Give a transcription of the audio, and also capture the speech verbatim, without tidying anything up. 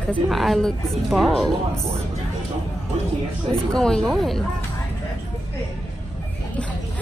Because my eye looks bald. What's going on?